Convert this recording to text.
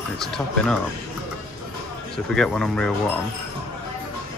It's topping up. So if we get one on reel one.